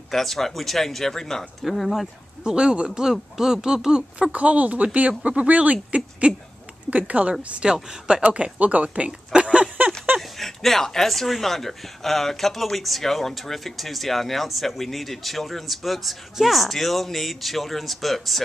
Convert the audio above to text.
That's right. We change every month. Every month. Blue, blue, blue, blue, blue. For cold would be a really good, good, good color still. But okay, we'll go with pink. All right. Now, as a reminder, a couple of weeks ago on Terrific Tuesday, I announced that we needed children's books. We still need children's books.